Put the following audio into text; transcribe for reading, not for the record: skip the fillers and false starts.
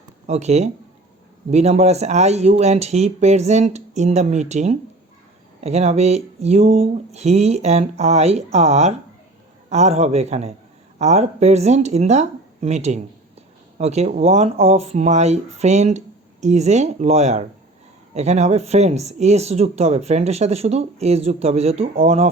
ওকে, B number আছে, I, you and he present in the meeting. এখানে হবে you, he and I are, are হবে এখানে, are present in the meeting. Okay, one of my friend is a lawyer. এখানে হবে friends, S যুক্ত হবে, ফ্রেন্ডের সাথে শুধু এস যুক্ত হবে, যেহেতু ওয়ান অফ।